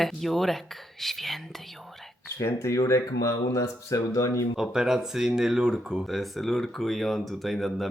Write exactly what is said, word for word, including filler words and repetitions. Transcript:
Jurek, święty Jurek. Święty Jurek ma u nas pseudonim operacyjny Lurku. To jest Lurku i on tutaj nad nami.